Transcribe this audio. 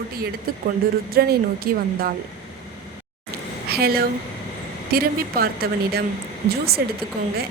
எடுத்துக்கொண்டு ருத்ரனை நோக்கி வந்தாள். ஹலோ. திரும்பி பார்த்தவனிடம் ஜூஸ் எடுத்துக்கோங்க.